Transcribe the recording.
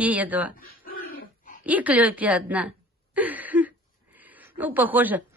Два. И Клёпе одна. Ну, похоже.